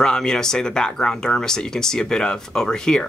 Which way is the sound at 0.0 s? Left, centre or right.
Centre.